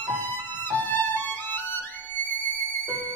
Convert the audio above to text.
(no speech)